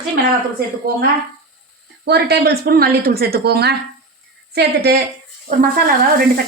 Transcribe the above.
மிளகாத்தூள் சேர்த்துக்கோங்க. 1 table spoon மல்லித்தூள் சேர்த்துக்கோங்க. சேர்த்துட்டு ஒரு மசாலாவை ஒரு 2 செகண்ட்.